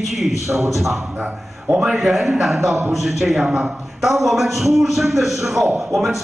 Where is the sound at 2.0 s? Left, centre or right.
Centre.